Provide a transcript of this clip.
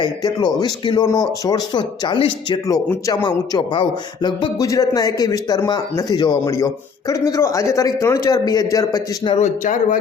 તેટલો 20 કિલોનો 1640 જેટલો ઊંચામાં ઊંચો ભાવ લગભગ ગુજરાતના એકેય વિસ્તારમાં નથી જોવા મળ્યો. ખેડૂત મિત્રો, આજે તારીખ 3/4/2025ના રોજ 4 વાગે.